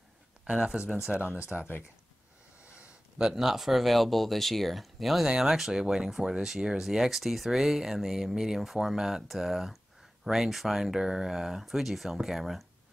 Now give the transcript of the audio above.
Enough has been said on this topic. But not for available this year. The only thing I'm actually waiting for this year is the X-T3 and the medium format rangefinder Fujifilm camera.